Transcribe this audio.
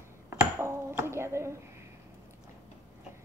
All together.